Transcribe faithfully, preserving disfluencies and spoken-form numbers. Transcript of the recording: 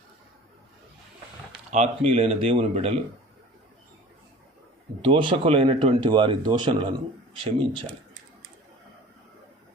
ఆత్మీయులైన దేవుని బిడ్డలు దోషకులైనటువంటి వారి దూషణలను క్షమించాలి.